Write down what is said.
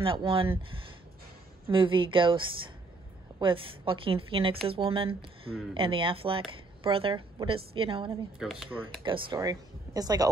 That one movie, Ghost, with Joaquin Phoenix's woman and the Affleck brother. What is, you know what I mean? Ghost Story. Ghost Story. It's like an